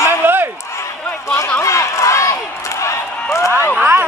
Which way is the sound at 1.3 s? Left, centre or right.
Left.